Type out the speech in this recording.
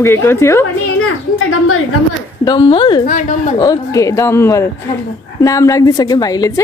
पुगेको थियो। Dumbbell. Okay, dumbbell नाम राखिदिइसक्यो भाइले चाहिँ।